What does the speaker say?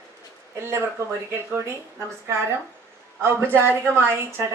എല്ലാവർക്കും ഒരിക്കൽ കൂടി നമസ്കാരം. ഔപചാരികമായി ചടങ്ങ്.